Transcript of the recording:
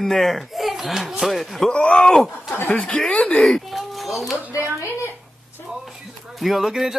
In there. Wait, oh, there's candy. Well, look down in it. You gonna look in it?